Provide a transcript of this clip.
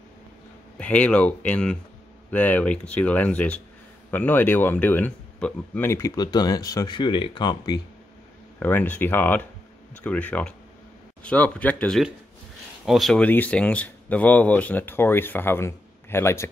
halo in there where you can see the lenses. I've got no idea what I'm doing, but many people have done it, so surely it can't be horrendously hard. Let's give it a shot. So, projector zoot. Also with these things, the Volvos are notorious for having headlights that